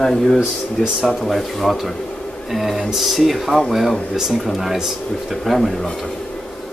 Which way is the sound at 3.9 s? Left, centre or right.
Left.